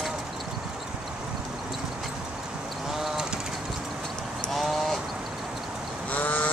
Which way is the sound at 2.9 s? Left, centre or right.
Centre.